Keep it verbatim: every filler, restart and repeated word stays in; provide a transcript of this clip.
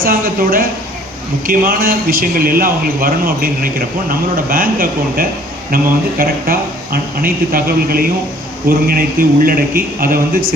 அரசாங்கத்தோட முக்கியமான விஷயங்கள் எல்லாம் அவங்களுக்கு வரணும் அப்படின்னு நினைக்கிறப்போ நம்மளோட பேங்க் அக்கௌண்ட்டை நம்ம வந்து கரெக்டாக அனைத்து தகவல்களையும் ஒருங்கிணைத்து உள்ளடக்கி அதை வந்து.